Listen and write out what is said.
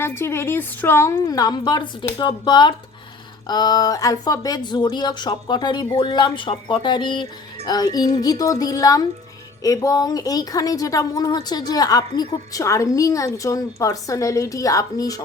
Energy very strong, numbers, date of birth, alphabet, zodiac সব কটারই বললাম, সব কটারই ইঙ্গিতও দিলাম। এবং এইখানে যেটা মনে হচ্ছে যে আপনি খুব চার্মিং একজন পার্সোনালিটি, আপনি।